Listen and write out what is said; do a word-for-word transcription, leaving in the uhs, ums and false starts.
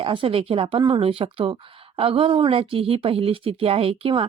असं देखील आपण म्हणू शकतो. अघोर होण्याची ही पहिली स्थिती आहे किंवा.